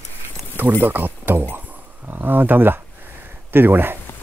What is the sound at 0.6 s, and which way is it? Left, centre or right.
Speech, right.